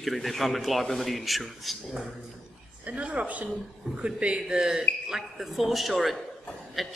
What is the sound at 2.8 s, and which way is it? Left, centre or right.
A woman's voice, right.